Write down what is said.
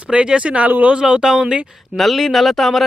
Spray చేసి 4 రోజులు అవుతా ఉంది. నల్లి, నల్ల తామర.